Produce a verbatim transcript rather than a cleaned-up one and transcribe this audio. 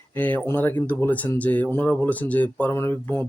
ওনারা কিন্তু বলেছেন যে ওনারা বলেছেন যে পারমাণবিক বোমা।